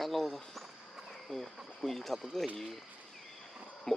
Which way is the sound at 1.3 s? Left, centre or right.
Left.